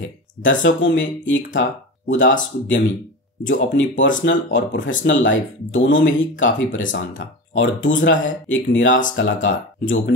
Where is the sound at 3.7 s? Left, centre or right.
Left.